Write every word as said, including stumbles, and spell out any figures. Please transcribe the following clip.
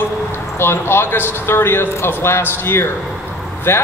On August thirtieth of last year. That